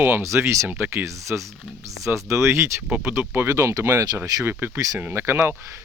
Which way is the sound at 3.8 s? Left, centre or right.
Right.